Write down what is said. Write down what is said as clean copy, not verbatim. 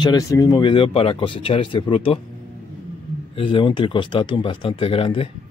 Echar este mismo video para cosechar este fruto. Es de un Trichostatum bastante grande.